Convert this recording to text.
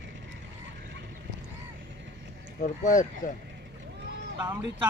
तांबडी.